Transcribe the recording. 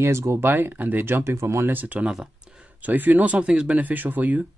Years go by and they're jumping from one lesson to another. So if you know something is beneficial for you,